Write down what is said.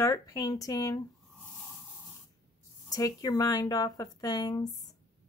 Start painting. Take your mind off of things.